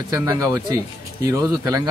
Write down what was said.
స్వచ్ఛందంగా వచ్చి ఈరోజు తెలంగాణ.